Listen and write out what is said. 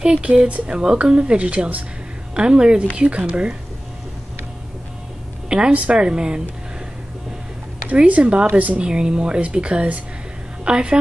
Hey kids, and welcome to VeggieTales. I'm Larry the Cucumber, and I'm Spider-Man. The reason Bob isn't here anymore is because I found